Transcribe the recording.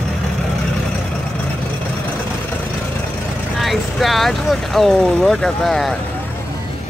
Nice Dodge. Look, oh, look at that.